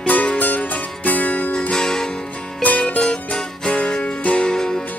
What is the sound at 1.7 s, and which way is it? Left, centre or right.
Music, centre.